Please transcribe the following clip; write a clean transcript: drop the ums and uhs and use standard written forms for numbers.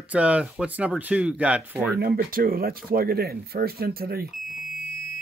What's number two got for it? Number two, let's plug it in. First into the